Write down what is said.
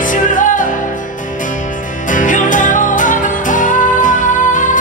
You love, you'll never walk alone.